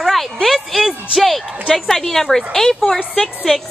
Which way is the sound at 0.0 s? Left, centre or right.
Centre.